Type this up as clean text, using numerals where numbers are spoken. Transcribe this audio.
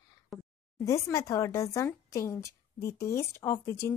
This method doesn't change the taste of the ginger.